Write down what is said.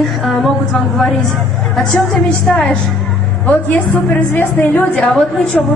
Могут вам говорить, о чем ты мечтаешь? Вот есть суперизвестные люди, а вот мы что, мы